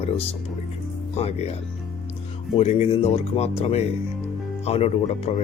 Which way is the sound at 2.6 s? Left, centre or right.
Left.